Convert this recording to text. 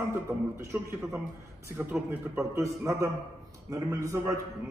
там, может, еще какие-то там психотропные препараты. То есть надо нормализовать.